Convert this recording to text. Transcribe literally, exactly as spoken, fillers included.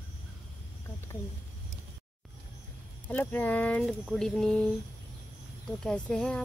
Cut कर। Hello friend, good evening. तो कैसे हैं आप?